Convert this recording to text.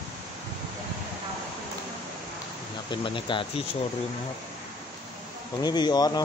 ครับเป็นบรรยากาศที่โชว์รูมนะครับ ตรงนี้วีออสเนาะ